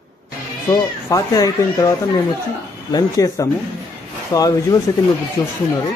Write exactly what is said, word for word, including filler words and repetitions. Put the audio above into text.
So Fatiha అయిపోయిన తర్వాత మేము వచ్చి లంచ్ చేస్తాము. సో ఆ విజువల్స్ అయితే మీరు ఇప్పుడు చూస్తున్నారు.